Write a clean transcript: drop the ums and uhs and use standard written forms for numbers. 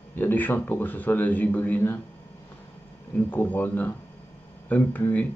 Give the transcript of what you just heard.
Il y a des chances pour que ce soit la zibeline, une couronne, un puits.